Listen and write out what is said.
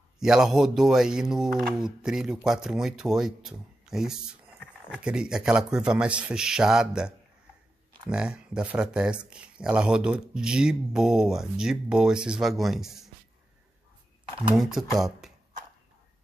E ela rodou aí no trilho 4188, é isso? Aquela curva mais fechada, né, da Frateschi. Ela rodou de boa esses vagões. Muito top.